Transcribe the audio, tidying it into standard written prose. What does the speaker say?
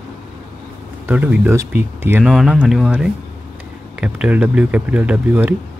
එතකොට Windows peak තියෙනවා නම් අනිවාර්යෙන් capital W capital W හරි.